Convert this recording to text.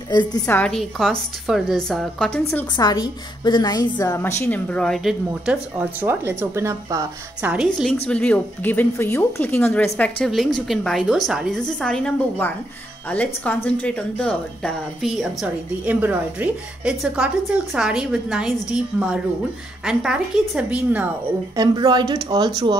Is the saree cost for this cotton silk saree with a nice machine embroidered motifs all throughout. Let's open up sarees. Links will be given for you. Clicking on the respective links, you can buy those sarees. This is saree number 1. Let's concentrate on the embroidery. It's a cotton silk saree with nice deep maroon, and parakeets have been embroidered all throughout.